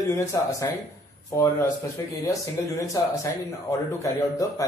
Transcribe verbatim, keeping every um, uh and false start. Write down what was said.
Units are assigned for uh, specific areas. Single units are assigned in order to carry out the